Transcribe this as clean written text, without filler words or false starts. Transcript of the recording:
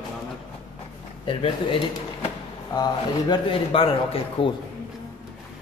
Banner. Edilberto edit. Edilberto edit banner. Oke, cool.